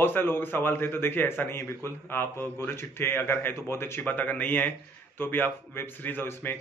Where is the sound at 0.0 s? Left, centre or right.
Left.